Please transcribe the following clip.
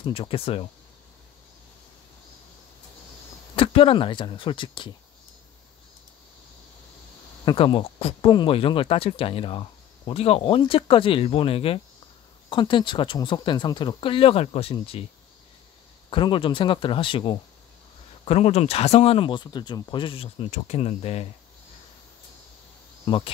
좋겠어요. 특별한 날이잖아요, 솔직히. 그러니까 뭐 국뽕 뭐 이런 걸 따질 게 아니라 우리가 언제까지 일본에게 컨텐츠가 종속된 상태로 끌려갈 것인지 그런 걸 좀 생각들을 하시고 그런 걸 좀 자성하는 모습들 좀 보여주셨으면 좋겠는데, 뭐.